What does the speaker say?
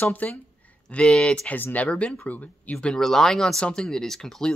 Something that has never been proven. You've been relying on something that is completely